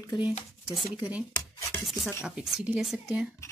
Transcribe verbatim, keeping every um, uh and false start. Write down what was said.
करें, जैसे भी करें। इसके साथ आप एक सीडी ले सकते हैं।